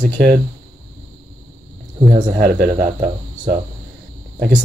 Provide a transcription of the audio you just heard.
A kid. Who hasn't had a bit of that though? So I guess.